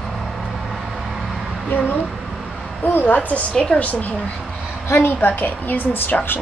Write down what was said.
Urinal. Ooh, lots of stickers in here. Honey bucket. Use instructions.